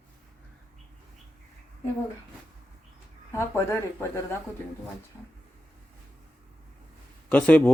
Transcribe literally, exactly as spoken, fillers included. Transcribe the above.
हे बघा, हा पदर आहे, पदर दाखवते मी तुम्हाला छान. कसं आहे भाऊ?